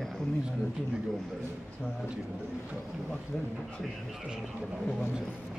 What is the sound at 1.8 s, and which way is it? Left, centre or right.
Speech, centre.